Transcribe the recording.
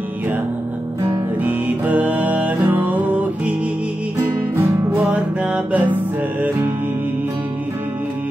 Dipenuhi warna berseri.